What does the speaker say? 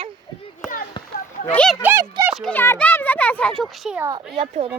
Git git koş koş Arda abi, zaten sen çok şey yapıyordun.